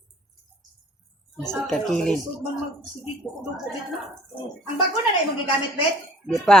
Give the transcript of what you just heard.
Nasa kakilid. Ang bago na na imong gigamit, Bet? Di pa.